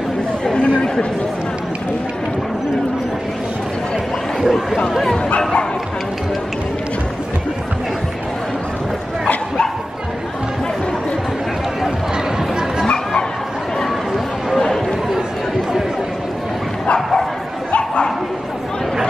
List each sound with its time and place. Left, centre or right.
0.6 s chatter: left
4.4 s speech: centre
12.8 s bow-wow: left
14.6 s chatter: centre